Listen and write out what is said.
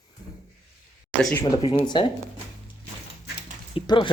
Zeszliśmy do piwnicy i proszę.